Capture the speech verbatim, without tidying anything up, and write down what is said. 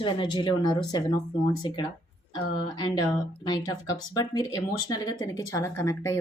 ఎనర్జీలో ఉన్నారు. Seven of wands ఇక్కడ and Knight of Cups. But మీరు ఎమోషనల్గా తనకి చాలా కనెక్ట్ అయ్యి.